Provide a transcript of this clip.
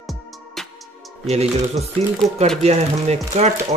ये लीजिए दोस्तों, सील को कर दिया है हमने कट।